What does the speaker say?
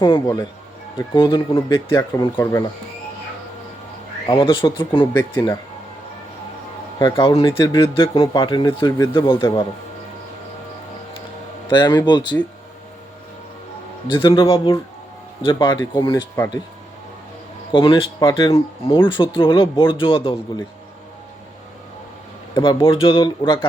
বলে যে কোনোদিন কোনো ব্যক্তি আক্রমণ করবে না, আমাদের শত্রু কোনো ব্যক্তি না। হ্যাঁ, কারোর নীতির বিরুদ্ধে, কোনো পার্টির নীতির বিরুদ্ধে বলতে পারো। তাই আমি বলছি, জিতেন্দ্রবাবুর যে party, communist party, communist পার্টির মূল শত্রু হলো বর্জুয়া দলগুলি। এবার বর্জুয়া দল ওরা।